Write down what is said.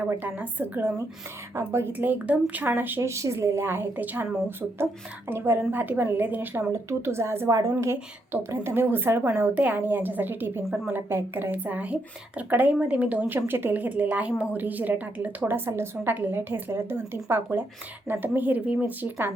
वाटाणा सगळं मी बघितलं, एकदम छान असे शिजलेले आहे, ते छान मऊसूत. आणि वरण भाती बनलेले. दिनेशला म्हटलं तू तुझं आज वाढून घे, तोपर्यंत मी उसळ बनवते आणि यांच्यासाठी टिफिन पण मला पॅक करायचा आहे. तर कढईमध्ये मी 2 चमचे तेल घेतलेलं आहे, मोहरी जिरं टाकलं, थोडासा लसूण टाकलेला आहे ठेचलेला, 2-3 पाकोळ्या. नंतर मी हिरवी मिरची, कांदा.